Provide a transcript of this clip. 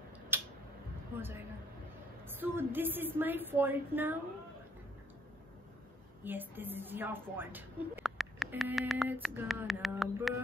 हो जाएगा। So this is my fault now. Yes, this is your fault. It's gonna.